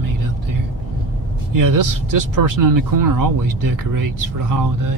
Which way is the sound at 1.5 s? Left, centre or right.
Right.